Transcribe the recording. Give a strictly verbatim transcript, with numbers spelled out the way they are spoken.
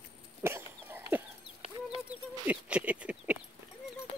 He's chasing me.